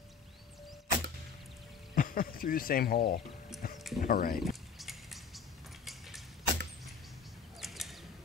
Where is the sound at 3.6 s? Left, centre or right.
Left.